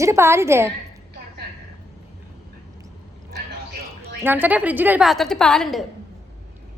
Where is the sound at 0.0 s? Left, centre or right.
Centre.